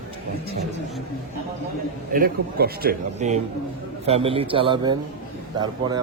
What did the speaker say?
আচ্ছা, এটা খুব কষ্টের। আপনি ফ্যামিলি চালাবেন, তারপরে।